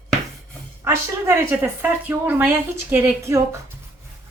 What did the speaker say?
Aşırı derecede sert yoğurmaya hiç gerek yok.